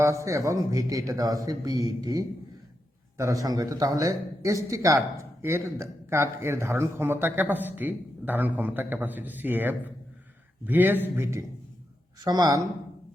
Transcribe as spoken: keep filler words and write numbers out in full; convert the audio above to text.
আছে এবং ভিটি এটা দেওয়া আছে বিইটি দ্বারা সংজ্ঞায়িত। তাহলে এসটি কাঠ এর কাঠ এর ধারণ ক্ষমতা ক্যাপাসিটি, ধারণ ক্ষমতা capacity CF VS ভিটি সমান।